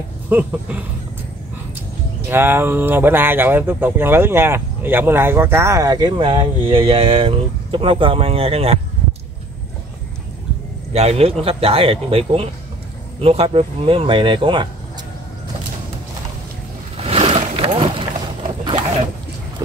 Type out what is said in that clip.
Bữa nay chào em tiếp tục giăng lưới nha. Hy vọng bữa nay có cá kiếm gì về chút nấu cơm ăn nha cả nhà. Giờ nước cũng sắp chảy rồi, chuẩn bị cuốn. Nuốt hết miếng mì này cuốn à. Chảy rồi.